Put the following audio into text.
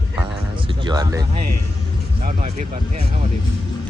ป้าสุดยอดเลย ให้สาวน้อยเพชรบ้านแพงเข้ามาดิ